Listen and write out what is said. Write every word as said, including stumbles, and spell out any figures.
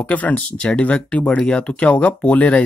Okay friends, Z effective बढ़ गया तो क्या होगा, पोलराइजेशन।